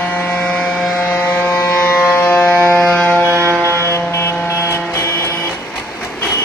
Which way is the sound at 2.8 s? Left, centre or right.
Centre.